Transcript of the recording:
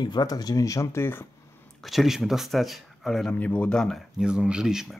W latach 90. chcieliśmy dostać, ale nam nie było dane, nie zdążyliśmy.